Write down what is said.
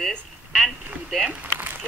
And through them.